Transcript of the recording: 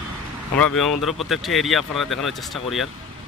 আমরা বিমানবন্দরের প্রত্যেকটি এরিয়া আপনারারে দেখানোর চেষ্টা করিয়ার।